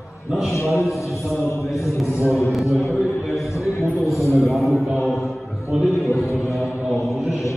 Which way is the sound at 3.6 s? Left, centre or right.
Left.